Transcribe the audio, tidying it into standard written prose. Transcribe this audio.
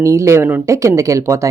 నీళ్ళు ఏమైనా ఉంటే కిందకి వెళ్ళిపోతాయి.